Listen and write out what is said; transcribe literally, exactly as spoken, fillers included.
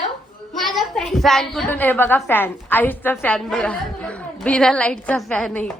माझा fan. Fan कुठून आहे बघा. फॅन, आयुषचा फॅन बघा, बिना लाईटचा फॅन आहे.